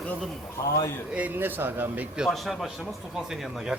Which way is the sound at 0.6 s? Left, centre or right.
Left.